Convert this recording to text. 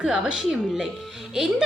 அவசியமில்லை. எந்த